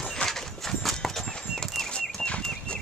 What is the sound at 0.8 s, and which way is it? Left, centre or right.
Clip-clop, centre.